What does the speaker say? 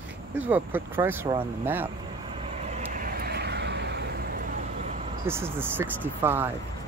This is what put Chrysler on the map. This is the 65.